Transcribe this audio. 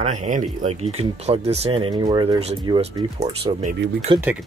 Kind of handy. Like, you can plug this in anywhere there's a USB port. So maybe we could take it.